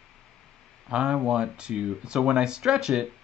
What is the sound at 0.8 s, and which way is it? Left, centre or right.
Speech, centre.